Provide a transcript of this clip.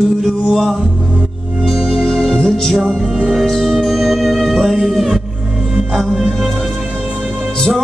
To watch the drums play out.